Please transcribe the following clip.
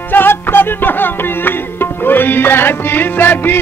चाकर ना मिली, कोई ऐसी सखी।